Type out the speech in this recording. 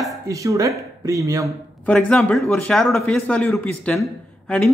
Issued at premium. For example, ஒரு ஷேரோட face value ₹10 and.